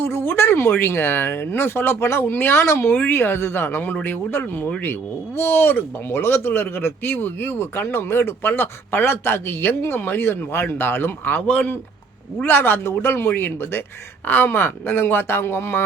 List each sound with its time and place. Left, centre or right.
0.0 s speech: left
12.4 s speech: left